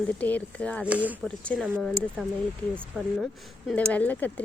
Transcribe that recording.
வந்துகிட்டே இருக்குது. அதையும் பறித்து நம்ம வந்து சமையலுக்கு யூஸ் பண்ணணும். இந்த வெள்ளை கத்திரி.